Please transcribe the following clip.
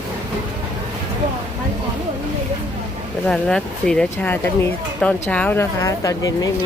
ตลาดนัดศรีราชาจะมีตอนเช้านะคะ ตอนเย็นไม่มี